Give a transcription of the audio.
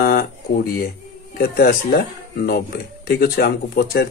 20 କେତେ ଆସିଲା? 90। ଠିକ ଅଛି, ଆମକୁ ପଚାରି।